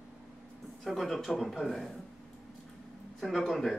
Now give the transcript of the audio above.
사건적 처분 판례. 생각건대.